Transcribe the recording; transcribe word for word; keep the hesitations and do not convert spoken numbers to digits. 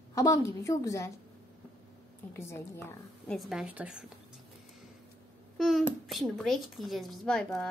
Hamam gibi çok güzel. Ne güzel ya. Neyse ben şu taşı şurada. Hmm, şimdi buraya kilitleyeceğiz biz. Bay bay.